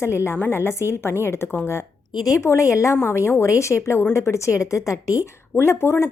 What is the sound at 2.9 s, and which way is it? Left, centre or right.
A woman's voice, left.